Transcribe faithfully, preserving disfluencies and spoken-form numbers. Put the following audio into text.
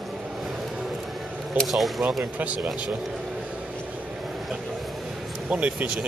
All told, rather impressive actually. One new feature here.